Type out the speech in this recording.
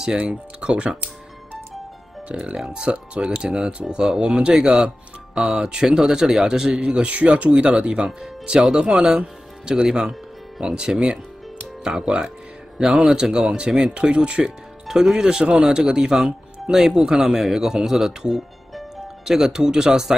先扣上，这两侧做一个简单的组合。我们这个拳头在这里啊，这是一个需要注意到的地方。脚的话呢，这个地方往前面打过来，然后呢，整个往前面推出去。推出去的时候呢，这个地方内部看到没有，有一个红色的凸，这个凸就是要塞。